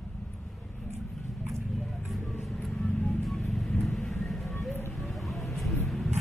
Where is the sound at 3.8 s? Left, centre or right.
Centre.